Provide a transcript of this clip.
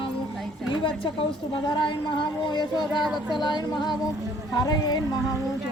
శ్రీవత్స కౌస్తుభధరాయ నమః. ఓం యశోదావత్సలాయ నమః. ఓం హరయే నమః. ఓం.